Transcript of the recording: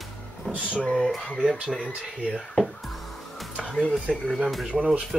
So I'll be emptying it into here. And the other thing to remember is when I was